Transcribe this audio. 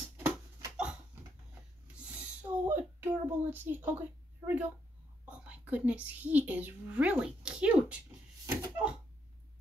Oh, so adorable. Let's see. Okay, here we go. Oh my goodness, he is really cute. Oh.